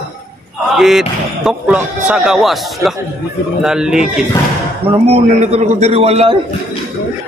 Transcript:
Gituklo sa gawas. Lah, naligid. Muna na talaga diri wala.